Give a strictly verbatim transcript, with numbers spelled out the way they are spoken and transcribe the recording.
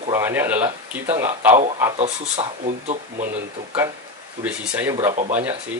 Kekurangannya adalah kita nggak tahu atau susah untuk menentukan udah sisanya berapa banyak sih.